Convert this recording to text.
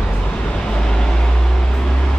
(no speech)